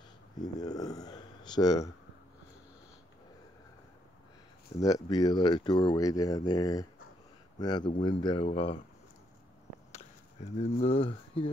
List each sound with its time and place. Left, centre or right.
0.4 s speech: centre
4.7 s speech: centre
9.9 s speech: left